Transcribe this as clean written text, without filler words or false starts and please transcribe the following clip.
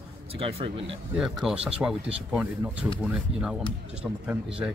To go through, wouldn't it? Yeah, of course. That's why we're disappointed not to have won it. You know, just on the penalties there.